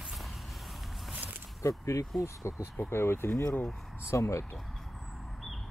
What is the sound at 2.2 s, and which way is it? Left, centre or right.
Speech, left.